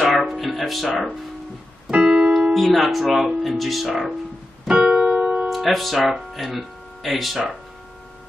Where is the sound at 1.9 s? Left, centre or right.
Centre.